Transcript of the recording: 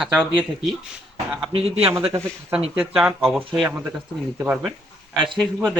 খাঁচাও দিয়ে থাকি। আপনি যদি আমাদের কাছে খাঁচা নিতে চান অবশ্যই আমাদের কাছ থেকে নিতে পারবেন। আর সেই সুবাদে।